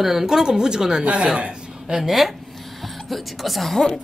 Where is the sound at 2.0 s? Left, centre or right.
Centre.